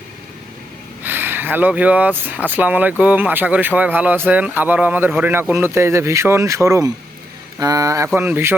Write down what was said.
Hello viewers, আসসালামু আলাইকুম। আশা করি সবাই ভালো আছেন। আবারও আমাদের হরিণাকুণ্ডুতে এই যে ভীষণ শোরুম, এখন ভীষণ।